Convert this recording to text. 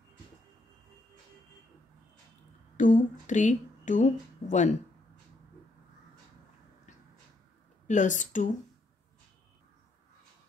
2 3 2 1 plus 2.